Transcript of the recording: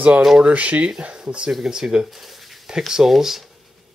Amazon order sheet. Let's see if we can see the pixels.